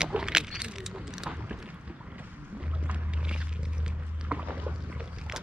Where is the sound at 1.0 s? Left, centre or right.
Centre.